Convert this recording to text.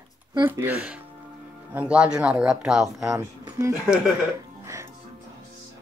Beard. I'm glad you're not a reptile fan.